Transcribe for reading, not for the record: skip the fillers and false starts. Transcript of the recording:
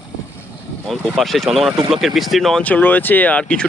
ওপাশে চন্দ্রকোনা 2 ব্লকের বিস্তীর্ণ অঞ্চল রয়েছে, আর কিছু।